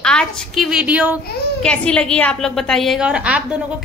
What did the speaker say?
आज की वीडियो कैसी लगी आप लोग बताइएगा, और आप दोनों को।